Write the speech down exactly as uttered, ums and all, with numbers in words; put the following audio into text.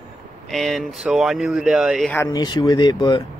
And so I knew that uh, it had an issue with it, but.